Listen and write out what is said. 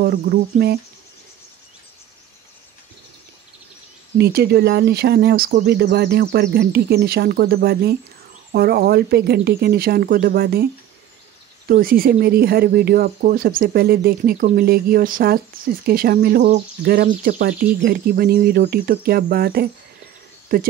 और ग्रुप में। नीचे जो लाल निशान है उसको भी दबा दें, ऊपर घंटी के निशान को दबा दें और ऑल पे घंटी के निशान को दबा दें, तो उसी से मेरी हर वीडियो आपको सबसे पहले देखने को मिलेगी। और साथ इसके शामिल हो गरम चपाती, घर की बनी हुई रोटी, तो क्या बात है। तो।